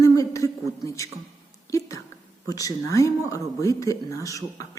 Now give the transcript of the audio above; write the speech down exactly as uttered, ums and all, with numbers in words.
Трикутничком. І так, починаємо робити нашу аплікацію.